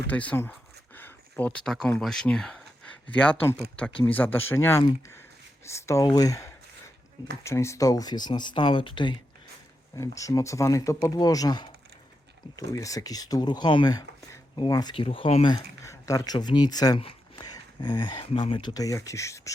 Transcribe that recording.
Tutaj są pod taką właśnie wiatą, pod takimi zadaszeniami stoły. Część stołów jest na stałe tutaj przymocowanych do podłoża. Tu jest jakiś stół ruchomy, ławki ruchome, tarczownice. Mamy tutaj jakieś.